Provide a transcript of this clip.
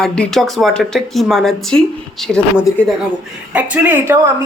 Detox ওয়াটারটা কি বানাচ্ছি সেটা তোমাদেরকে দেখাবো। অ্যাকচুয়ালি এটাও আমি।